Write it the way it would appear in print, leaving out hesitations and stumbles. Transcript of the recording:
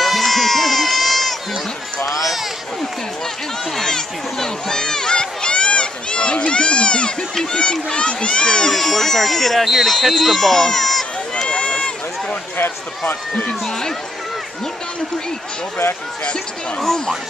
DeAndre Blevins brings up 4th and 5. 4th down and 5 for the Wildcats. Ladies and gentlemen, the 50-50 raffle is Where's our kid out here to catch the ball? Right, let's go and catch the punt, please. You can buy $1 for each. Go back and catch the punt. Oh my